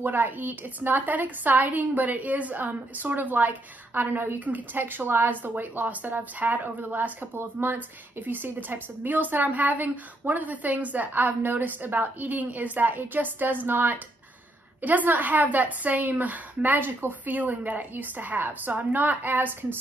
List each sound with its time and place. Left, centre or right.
0.0 s a woman's voice: right